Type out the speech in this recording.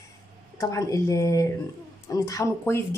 طبعا نطحنه كويس.